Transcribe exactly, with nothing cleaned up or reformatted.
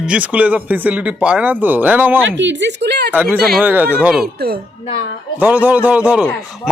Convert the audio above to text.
জি স্কুলে এসব ফেসিলিটি পায় না তো। হ্যাঁ না মাম, কিডজি স্কুলে আছে। অ্যাডমিশন হয়ে গেছে, ধরো। তো। ধরো ধরো ধরো ধরো।